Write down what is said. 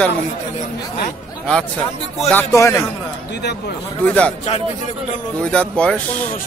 4 মণ। আচ্ছা, দাঁত তো হয় নাই? দুই দাঁত। দুই দাঁত বয়স।